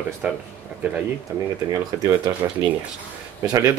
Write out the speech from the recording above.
Forestal, aquel allí también que tenía el objetivo detrás de las líneas. Me salió.